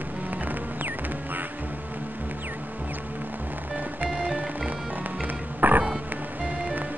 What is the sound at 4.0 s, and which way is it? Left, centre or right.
Music, right.